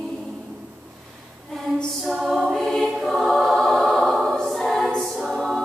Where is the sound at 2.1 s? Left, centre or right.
Centre.